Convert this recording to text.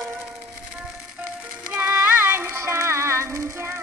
人生。